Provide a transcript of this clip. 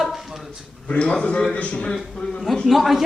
Приймати зараз рішення. Ну, а